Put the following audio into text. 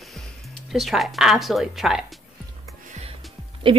Just try it. Absolutely try it. If